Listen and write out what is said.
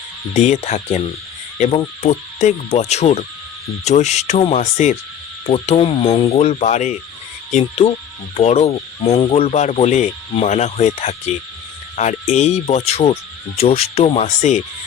দিয়ে থাকেন এবং প্রত্যেক বছর জ্যৈষ্ঠ মাসের প্রথম মঙ্গলবারে কিন্তু বড় মঙ্গলবার বলে মানা হয়ে থাকে। আর এই বছর জ্যৈষ্ঠ মাসে।